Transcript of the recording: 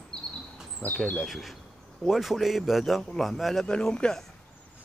ما كاين العشوش. والفوا العبادة والله ما على بالهم كاع.